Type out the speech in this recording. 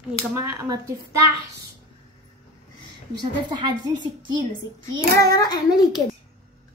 يا جماعة ما بتفتحش، مش هتفتح. عايزين سكينة سكينة. يارا يارا اعملي كده.